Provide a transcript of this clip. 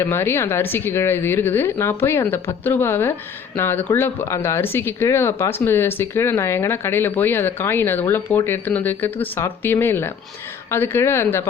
மாதிரி அந்த அரிசிக்கு கீழே இது இருக்குது. நான் போய் அந்த 10 ரூபாவை நான் அதுக்குள்ளே அந்த அரிசிக்கு கீழே, பாசுமதி அரிசி கீழே நான் எங்கன்னா கடையில் போய் அதை காயின் அது உள்ளே போட்டு எடுத்துன்னு வந்து வைக்கிறதுக்கு சாத்தியமே இல்லை. அது கீழே அந்த.